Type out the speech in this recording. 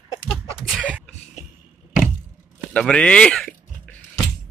Dobrý.